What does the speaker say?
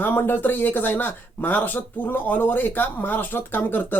महामंडळ तर एकच आहे ना, महाराष्ट्रात पूर्ण ऑल ओव्हर एका महाराष्ट्रात काम करतं.